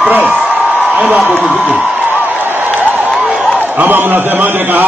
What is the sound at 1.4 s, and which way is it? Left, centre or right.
Speech, right.